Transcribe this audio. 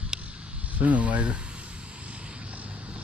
Sooner or later.